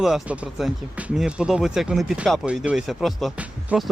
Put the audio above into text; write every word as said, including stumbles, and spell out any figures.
Да, сто відсотків. Мені подобається, як вони підкапують, дивися, просто, просто.